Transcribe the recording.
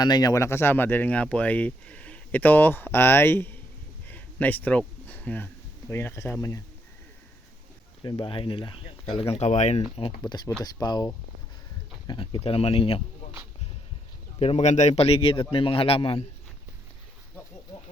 Nanay niya walang kasama dahil nga po ay ito ay na-stroke. Yan. So yun ang kasama niya. Ito yung bahay nila. Talagang kawayan, oh, butas-butas pa oh. Yan, kita naman ninyo. Pero maganda yung paligid at may mga halaman.